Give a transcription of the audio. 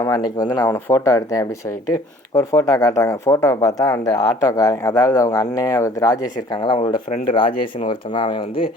அன்றைக்கி வந்து நான் அவனை ஃபோட்டோ எடுத்தேன் அப்படின்னு சொல்லிட்டு ஒரு ஃபோட்டோ காட்டுறாங்க. ஃபோட்டோவை பார்த்தா அந்த ஆட்டோக்காரன், அதாவது அவங்க அண்ணன் அவர் ராஜேஷ் இருக்காங்களா, அவங்களோட ஃப்ரெண்டு ராஜேஷ்னு ஒருத்தன் தான் அவன் வந்து.